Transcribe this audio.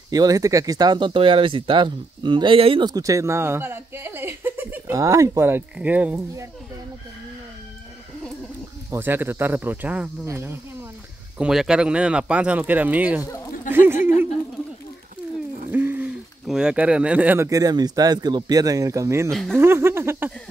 Y vos dijiste que aquí estaba, entonces te voy a ir a visitar. Ey, ahí no escuché nada. ¿Para qué le? Ay, ¿para qué? Y ahorita ya no termino de llegar. O sea que te está reprochando, mira. Como ya carga un nene en la panza, no quiere amiga. Como ya carga nene, ya no quiere amistades que lo pierdan en el camino.